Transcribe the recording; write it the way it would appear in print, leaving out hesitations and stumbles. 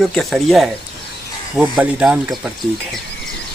जो केसरिया है वो बलिदान का प्रतीक है।